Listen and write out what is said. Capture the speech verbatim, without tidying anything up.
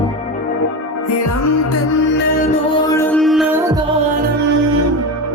ഇളം തെന്നൽ മൂളുന്ന ഗാനം.